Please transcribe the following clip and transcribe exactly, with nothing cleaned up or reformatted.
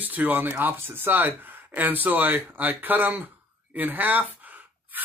Two on the opposite side. And so I, I cut them in half.